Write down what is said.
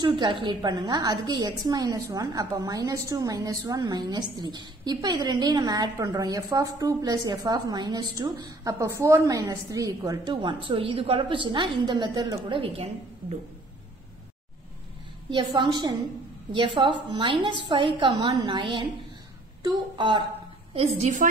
2 calculate பண்ணுங்க. அதுக்கு x minus 1, அப்போ minus 2 minus 1 minus 3. இப்போ இது ரெண்டையும் நம்ம ஆட் பண்றோம். F of 2 plus f of minus 2, அப்போ 4 minus 3 equal to 1. So இது குழப்புச்சுன்னா இந்த மெத்தட்ல கூட we can do. A function f of minus 5 comma 9 to R is defined.